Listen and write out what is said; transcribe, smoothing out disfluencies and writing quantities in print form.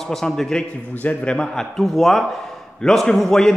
360 degrés qui vous aide vraiment à tout voir. Lorsque vous voyez